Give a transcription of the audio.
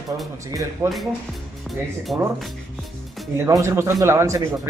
Podemos conseguir el código de ese color y les vamos a ir mostrando el avance, amigos.